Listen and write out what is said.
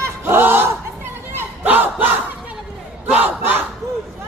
Go back! Go back!